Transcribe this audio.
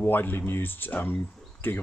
Widely used gig.